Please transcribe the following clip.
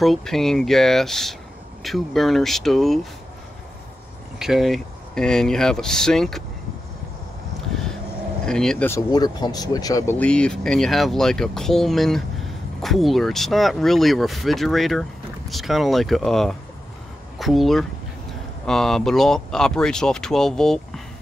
Propane gas, two burner stove. Okay, and you have a sink, and that's a water pump switch, I believe, and you have like a Coleman cooler. It's not really a refrigerator, it's kind of like a cooler, but it all operates off 12 volt.